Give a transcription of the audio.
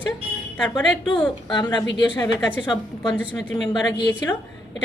তারপরে একটু আমরা বিডিও সাহেবের কাছে সব পঞ্চায়েত সমিতির মেম্বাররা গিয়েছিল। এটা।